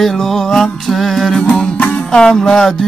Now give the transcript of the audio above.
Lo am çerbun amla.